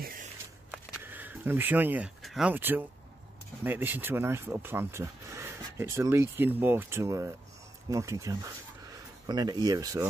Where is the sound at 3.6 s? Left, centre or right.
Centre.